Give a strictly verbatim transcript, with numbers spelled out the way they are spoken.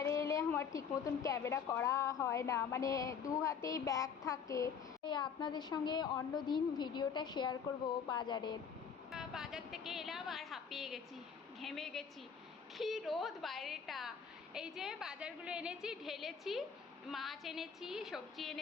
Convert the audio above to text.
এলে আমার ঠিক মতন ক্যামেরা করা হয় না, মানে দু হাতেই ব্যাগ থাকে। তাই আপনাদের সঙ্গে অন্য দিন ভিডিওটা শেয়ার করব বাজারের। বাজার থেকে এলাম আর হাঁপিয়ে গেছি, ঘেমে গেছি, কি রোদ বাইরেটা। এই যে বাজারগুলো এনেছি, ঢেলেছি, মাছ এনেছি, সবজি এনে।